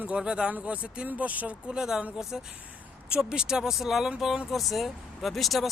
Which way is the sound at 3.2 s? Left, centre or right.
Centre.